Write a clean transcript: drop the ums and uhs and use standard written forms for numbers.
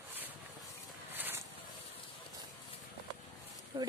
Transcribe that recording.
ഇവിടെ.